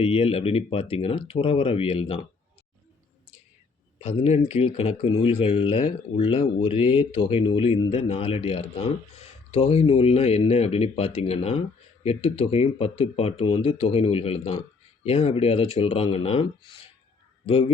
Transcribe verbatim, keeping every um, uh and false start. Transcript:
இயல் அப்படின்னு பார்த்தீங்கன்னா துறவறவியல் தான். பதினெண் கீழ்கணக்கு நூல்களில் உள்ள ஒரே தொகை நூல் இந்த நாலடியார் தான். தொகை நூல்னால் என்ன அப்படின்னு பார்த்தீங்கன்னா எட்டு தொகையும் பத்து பாட்டும் வந்து தொகை நூல்கள் தான். ஏன் அப்படி அதை சொல்கிறாங்கன்னா, வெவ்வேறு.